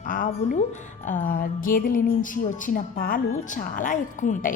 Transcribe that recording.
ఆవులు గేదెల నుంచి వచ్చిన పాలు చాలా ఎక్కువ ఉంటాయి.